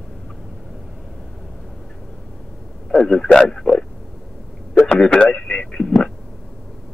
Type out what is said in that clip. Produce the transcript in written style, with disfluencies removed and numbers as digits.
Where is this guy's place? Yesterday, did I see this?